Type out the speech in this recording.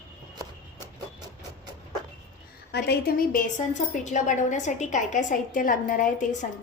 आता इथे मी बेसनचं पिठलं बनवण्यासाठी काय काय साहित्य लागणार आहे ते सांगते.